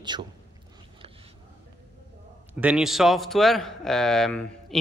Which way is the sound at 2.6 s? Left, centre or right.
Centre.